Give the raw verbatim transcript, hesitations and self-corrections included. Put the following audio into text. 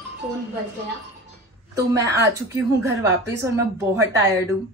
Phone बज गया। तो मैं आ चुकी हूँ घर वापस और मैं बहुत टायर्ड हूँ।